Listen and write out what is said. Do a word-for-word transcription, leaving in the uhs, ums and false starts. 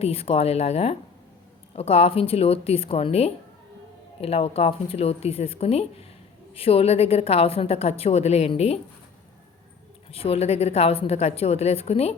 తీసుకోవాలి. ఇలాగా ఒక హాఫ్ ఇంచ్ లోతు తీసుకోండి. ఇలా ఒక హాఫ్ ఇంచ్ లోతు తీసేసుకుని షోల్డర్ దగ్గర కావాల్సినంత ఖర్చు వదిలేయండి. షోల్డర్ దగ్గర కావాల్సినంత ఖర్చు వదిలేసుకుని.